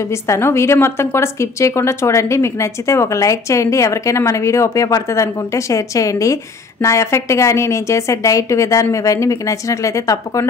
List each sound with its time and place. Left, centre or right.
0.0 s a woman's voice: left